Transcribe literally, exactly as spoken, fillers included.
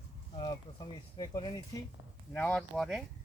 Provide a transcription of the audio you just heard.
প্রথমে স্প্রে করে নিচ্ছি। নেওয়ার পরে।